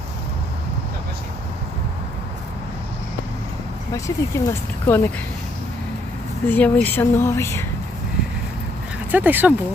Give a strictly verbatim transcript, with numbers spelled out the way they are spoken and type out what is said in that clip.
Бачите, який в нас коник з'явився новий. А це той, що був.